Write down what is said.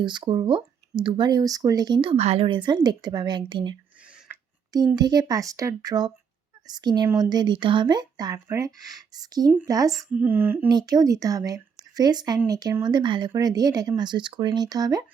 Use করব। দুবার use করলে কিন্তু ভালো রেজাল্ট দেখতে পাবে একদিনে। 3 থেকে 5টা ড্রপ স্কিনের মধ্যে দিতে হবে, তারপরে স্কিন প্লাস নেকেও দিতে হবে। ফেস অ্যান্ড নেকের মধ্যে ভালো করে দিয়ে এটাকে ম্যাসাজ করে নিতে হবে।